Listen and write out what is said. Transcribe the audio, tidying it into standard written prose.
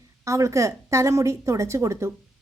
അവൾക്ക് തലമുടി തുടച്ചു കൊടുത്തു.